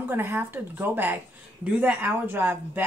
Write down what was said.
I'm going to have to go back, do that hour drive back.